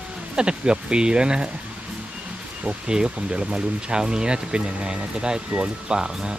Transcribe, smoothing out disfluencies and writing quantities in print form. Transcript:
น่าจะเกือบปีแล้วนะฮะ โอเคครับผมเดี๋ยวเรามาลุ้นเช้านี้น่าจะเป็นยังไงนะจะได้ตัวหรือเปล่านะฮะ